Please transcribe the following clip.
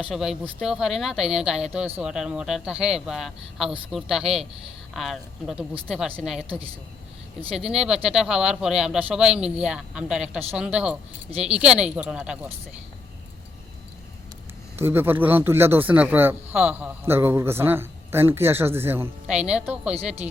সবাই বুঝতেও পারে না, তাই গায়ে তো সোয়াটার মোটার থাকে বা হাউস কোট থাকে, আর আমরা তো বুঝতে পারছি না এত কিছু। কিন্তু সেদিনে বাচ্চাটা পাওয়ার পরে আমরা সবাই মিলিয়া আমরা একটা সন্দেহ যে এখানে এই ঘটনাটা ঘটছে। তো এই ব্যাপারগুলো এখন তুলিয়া ধরছেন আপনারা হ হ হ। দারোগাবুর কাছে না? তাই কি আশ্বাস দিছে এখন? তাই না তো কইছে ঠিক।